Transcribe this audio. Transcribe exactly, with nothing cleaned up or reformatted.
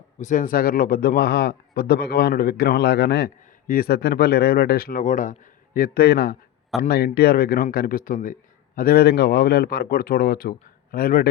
హుసేన్ సాగర్లో బుద్ధ మహా బుద్ధ భగవానుడి విగ్రహం లాగానే ఈ సత్తెనపల్లి రైల్వే స్టేషన్లో కూడా ఎత్తైన అన్న ఎన్టీఆర్ విగ్రహం కనిపిస్తుంది. అదేవిధంగా వావిలాల పార్క్ కూడా చూడవచ్చు. రైల్వే.